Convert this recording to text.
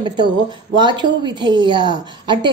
తో వాచో విధేయ అంటే.